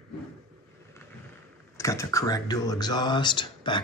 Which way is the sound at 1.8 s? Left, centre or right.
Centre.